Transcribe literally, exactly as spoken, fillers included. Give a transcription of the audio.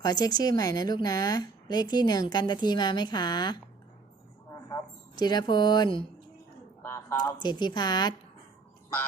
ขอเช็คชื่อใหม่นะลูกนะ เลขที่หนึ่งกันตทีมาไหมคะ มาครับ จิรพล มาครับ เจตพิพัฒน์ มา